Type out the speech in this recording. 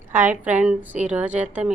Hi friends, ఈరోజు అయితే.